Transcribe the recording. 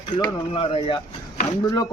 ఉన్నారయ్యా. అందులో.